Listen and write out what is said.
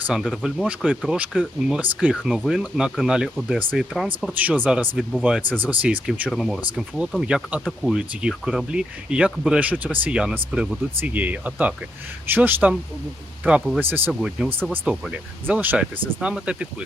Олександр Вельможко і трошки морських новин на каналі Одеса і Транспорт, що зараз відбувається з російським Чорноморським флотом, як атакують їх кораблі і як брешуть росіяни з приводу цієї атаки. Що ж там трапилося сьогодні у Севастополі? Залишайтеся з нами та підписуйтесь.